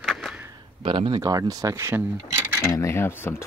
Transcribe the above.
But I'm in the garden section, and they have some